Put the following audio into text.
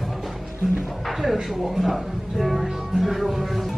这个是我的，这个是肉。